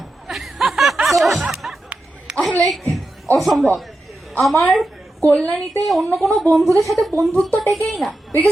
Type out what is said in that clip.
So I like, অসম্ভব। আমার কল্যাণীতে অন্য কোনো বন্ধুদের সাথে বন্ধুত্ব টেকেই না, because.